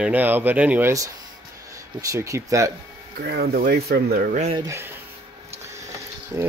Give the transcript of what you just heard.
There now, but anyways, make sure you keep that ground away from the red.